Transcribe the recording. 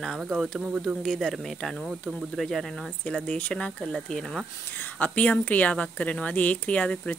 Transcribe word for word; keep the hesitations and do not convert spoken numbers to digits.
ගෞතම බුදුන්ගේ ධර්මයට අනුව උතුම් බුදුරජාණන් වහන්සේලා දේශනා කරලා තියෙනවා. අපි යම් ක්‍රියාවක් කරනවාද ඒ ක්‍රියාවේ.